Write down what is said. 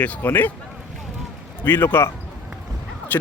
చేసుకొని వీళ్ళు ఒక.